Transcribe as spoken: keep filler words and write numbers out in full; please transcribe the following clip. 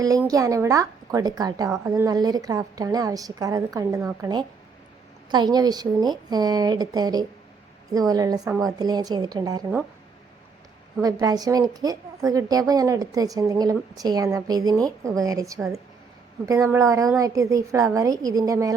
Link ഞാനിവിടെ കൊടുക്കാം കേട്ടോ. അത് നല്ലൊരു ക്രാഫ്റ്റാണ്, ആവശ്യക്കാർ അത് കണ്ടു നോക്കണേ. കഴിഞ്ഞ വിഷുവിന് എടുത്ത ഒരു ഇതുപോലുള്ള സംഭവത്തിൽ ഞാൻ ചെയ്തിട്ടുണ്ടായിരുന്നു. അപ്പോൾ ഇപ്രാവശ്യം എനിക്ക് അത് കിട്ടിയപ്പോൾ ഞാൻ എടുത്ത് വെച്ച് എന്തെങ്കിലും ചെയ്യാമെന്ന്. അപ്പോൾ ഇതിന് ഉപകരിച്ചു അത്. അപ്പോൾ നമ്മൾ ഓരോന്നായിട്ട് ഇത് ഈ ഫ്ലവർ ഇതിന്റെ മേലെ.